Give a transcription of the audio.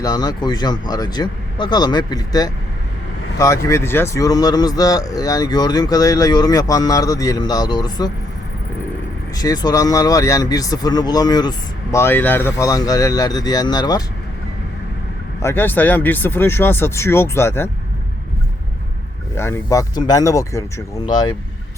İlana koyacağım aracı. Bakalım, hep birlikte takip edeceğiz. Yorumlarımızda yani gördüğüm kadarıyla yorum yapanlarda diyelim daha doğrusu, şey soranlar var. Yani 1.0'ını bulamıyoruz bayilerde falan, galerilerde diyenler var. Arkadaşlar, yani 1.0'ın şu an satışı yok zaten. Yani baktım, ben de bakıyorum çünkü Hyundai.